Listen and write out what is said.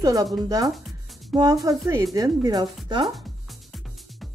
Buzdolabında muhafaza edin bir hafta.